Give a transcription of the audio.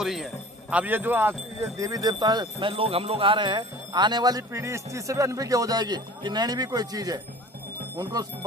रही है। अब ये जो आज ये देवी देवता में लोग हम लोग आ रहे हैं, आने वाली पीढ़ी इस चीज से भी अनभिज्ञ हो जाएगी कि नैनी भी कोई चीज है। उनको।